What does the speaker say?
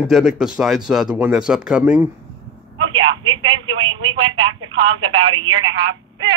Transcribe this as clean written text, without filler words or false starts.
Pandemic besides the one that's upcoming? Oh, yeah. We went back to cons about a year and a half,